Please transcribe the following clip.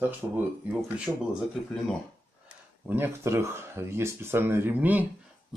Так, чтобы его плечо было закреплено. У некоторых есть специальные ремни.